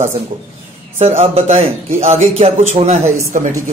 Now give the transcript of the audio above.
प्रशासन को। सर, आप बताएं कि आगे क्या कुछ होना है इस कमेटी के।